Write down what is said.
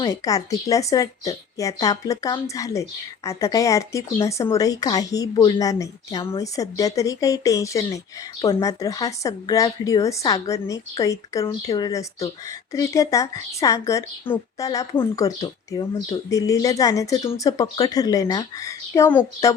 कार्तिकला असं वाटतं की आता आपलं काम झालंय, आता काही आरती कुणासमोरही काही बोलणार नाही, त्यामुळे सध्या तरी काही टेन्शन नाही. पण मात्र हा सगळा व्हिडिओ सागरने कैद करून ठेवलेला असतो. तर इथे आता सागर मुक्ताला फोन करतो, तेव्हा म्हणतो दिल्लीला जाण्याचं तुमचं पक्कं ठरलंय ना? तेव्हा मुक्ता.